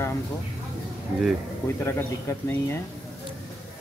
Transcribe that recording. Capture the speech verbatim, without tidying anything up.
हमको जी। कोई तरह का दिक्कत नहीं है।